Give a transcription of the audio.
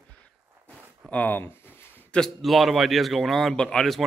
Just a lot of ideas going on, but I just want